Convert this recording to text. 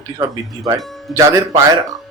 সব বৃদ্ধি পায়। যাদের পায়ের